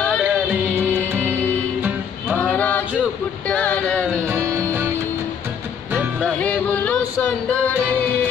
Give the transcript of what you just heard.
మహారాజు పుట్టాడని బెత్లెహేములో సందడి.